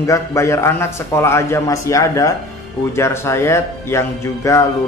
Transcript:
Bayar anak sekolah aja masih ada, ujar Syed yang juga.